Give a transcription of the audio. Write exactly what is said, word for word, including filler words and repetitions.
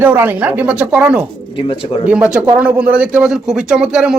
এটাও রানিং না? ডিম বাচ্চা করানো? ডিম বাচ্চা করানো। ডিম বাচ্চা করানো বন্ধুরা দেখতে পাচ্ছেন, খুবই চমৎকারের।